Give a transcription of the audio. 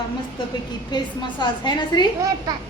मस्तपैकी face massage आहे ना श्री?